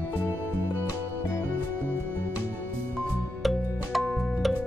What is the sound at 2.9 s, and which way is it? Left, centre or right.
Music, centre.